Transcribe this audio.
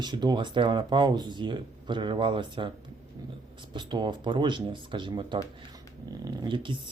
Що довго стояла на паузі, переривалася з пустого в порожнє, скажімо так. Якісь.